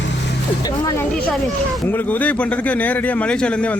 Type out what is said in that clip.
ரொம்ப நன்றி சாமி. உங்களுக்கு உதவி பண்ணுறதுக்கு நேரடியாக மலேசியாலேருந்தே.